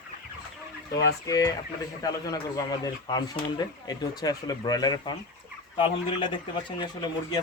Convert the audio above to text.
তো আজকে আপনাদের সাথে আলোচনা করবো আমাদের ফার্ম সম্বন্ধে। এটা হচ্ছে আসলে ব্রয়লারের ফার্ম। তো আলহামদুলিল্লাহ দেখতে পাচ্ছেন যে আসলে মুরগি।